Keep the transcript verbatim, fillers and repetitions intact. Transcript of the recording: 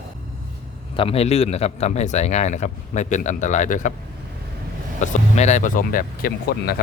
ทำให้ลื่นนะครับทำให้ใส่ง่ายนะครับ ไม่เป็นอันตรายด้วยครับ ผสมไม่ได้ผสมแบบเข้มข้นนะครับ